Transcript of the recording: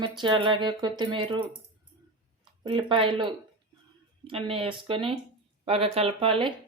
మిర్చి అలాగే కొత్తిమీర, ఉల్లిపాయలు అన్నీ వేసుకొని బాగా కలపాలి.